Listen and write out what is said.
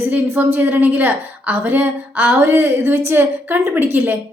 Inform ചെയ്തിട്ടുണ്ടെങ്കിൽ അവര് ആ ഒരു ഇത് വെച്ച് കണ്ടുപിടിക്കില്ലേ?